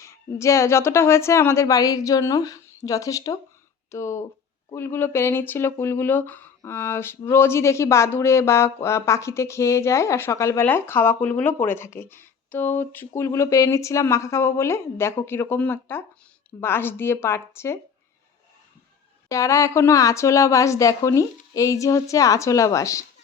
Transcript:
যে যতটা হয়েছে আমাদের বাড়ির জন্য যথেষ্ট। তো কুলগুলো পেরে নিচ্ছিলো, কুলগুলো রোজই দেখি বাদুড়ে বা পাখিতে খেয়ে যায়, আর সকালবেলায় খাওয়া কুলগুলো পড়ে থাকে। তো কুলগুলো পেরে নিচ্ছিলাম মাখা খাবো বলে। দেখো কীরকম একটা বাঁশ দিয়ে পাড়ছে। যারা এখনও আঁচলা বাঁশ দেখোনি, এই যে হচ্ছে আঁচলা বাঁশ।